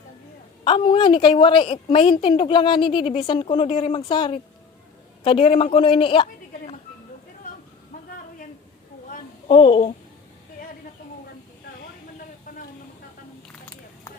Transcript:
Amo ngani kay waray, may hintindog la ngani didi, bisan kuno diri magsarit. Kay diri man kuno ini iya. Pwede ka rin magtindog, pero ang magaro yan, kuan. Oo. Kay adi natunguran kita. Waray man lang panahon nga magtatanom kita diya.